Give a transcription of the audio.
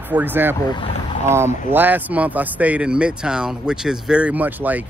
For example, last month I stayed in Midtown, which is very much like